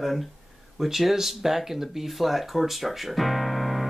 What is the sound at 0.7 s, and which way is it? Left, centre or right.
Speech, centre.